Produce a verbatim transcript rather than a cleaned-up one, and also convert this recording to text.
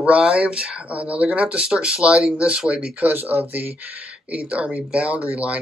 Arrived. Uh, now they're gonna have to start sliding this way because of the eighth Army boundary line.